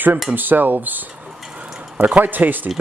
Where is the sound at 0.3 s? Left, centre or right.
Right.